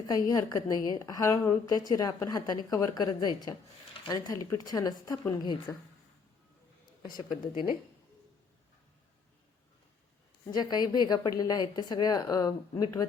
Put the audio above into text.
काही हरकत नाही आहे. हळूहळू त्या चिरा आपण हाताने कवर करत जायच्या आणि थालीपीठ छान असं थापून घ्यायचं अशा पद्धतीने. ज्या काही भेगा पडलेल्या आहेत त्या सगळ्या मिठवत.